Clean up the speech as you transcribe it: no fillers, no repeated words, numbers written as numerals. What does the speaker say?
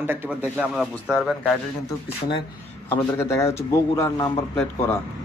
একটিবার দেখলে আপনারা বুঝতে পারবেন। গাড়িটার কিন্তু পিছনে আপনাদেরকে দেখা যাচ্ছে বগুড়ার নাম্বার প্লেট করা।